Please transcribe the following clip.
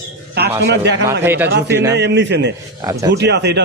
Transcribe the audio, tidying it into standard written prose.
Customer দেখান মাথায় এটা ঝুঁটি না? এমনি চেনে। আচ্ছা, ঝুঁটি আছে এটা।